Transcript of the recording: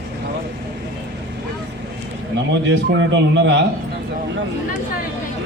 నమోదు చేసుకునే వాళ్ళు ఉన్నారా?